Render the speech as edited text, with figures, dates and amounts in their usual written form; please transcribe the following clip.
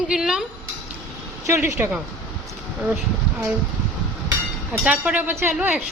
কিনলাম 40 টাকা, আর তারপরে আবার চাইলো 100।